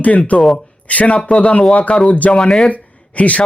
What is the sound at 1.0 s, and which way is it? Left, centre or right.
Speech, left.